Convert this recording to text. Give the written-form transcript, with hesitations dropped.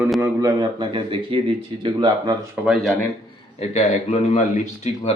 অ্যাগ্লোনিমাগুলো আমি আপনাকে দেখিয়ে দিচ্ছি, যেগুলো আপনারা সবাই জানেন। এটা অ্যাগ্লোনিমা লিপস্টিক।